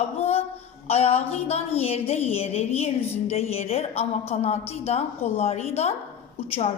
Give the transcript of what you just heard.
Bu ayağıyla yerde yerir, yer yüzünde yerir ama kanatıyla, kollarıyla uçar.